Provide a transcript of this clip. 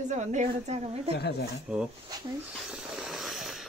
भन्दा एउटा चाखामै। हो।